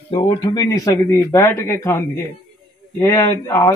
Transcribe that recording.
तो उठ भी नहीं सकती, बैठ के खांदी है। ये।